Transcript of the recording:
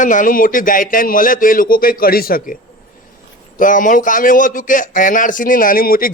નાનું મોટી ગાઈડલાઈન મળે તો એ લોકો કંઈ કરી શકે. તો અમારું કામ એવું હતું કે એનઆરસીની નાની મોટી.